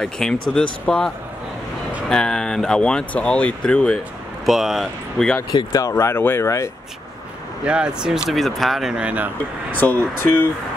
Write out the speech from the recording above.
I came to this spot and I wanted to ollie through it, but we got kicked out right away, right? Yeah, it seems to be the pattern right now. So 2,